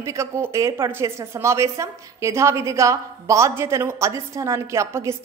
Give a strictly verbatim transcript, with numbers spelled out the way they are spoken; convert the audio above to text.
ఎంపికకు ఏర్పాటు చేసిన సమావేశం యథావిధిగా బాధ్యతను అధిష్టానానికి అప్పగిస్తూ.